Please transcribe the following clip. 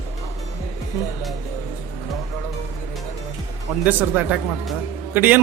ಒಂದೇ ಸರ್ದ ಅಟ್ಯಾಕ್ ಮಾಡ್ತಾ ಕಡೆ ಏನು.